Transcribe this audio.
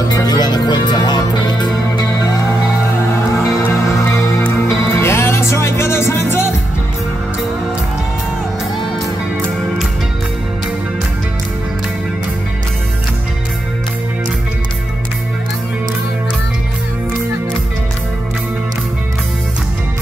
Pretty well equipped to heartbreak. Yeah, that's right. Get those hands up.